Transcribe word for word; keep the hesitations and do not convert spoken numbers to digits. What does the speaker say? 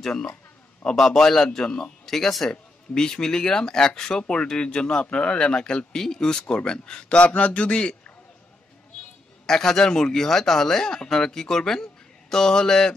জন্য বা ব্রয়লার জন্য, ঠিক আছে? বিশ মিলিগ্রাম একশো পোলট্রির জন্য আপনারা রেনাক্যাল পি ইউজ করবেন। তো আপনার যদি এক হাজার মুরগি হয় তাহলে আপনারা কি করবেন, তাহলে।